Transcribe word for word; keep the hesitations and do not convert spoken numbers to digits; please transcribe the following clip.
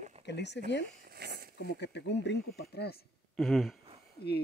Que le hice bien, como que pegó un brinco para atrás. Ujú. Y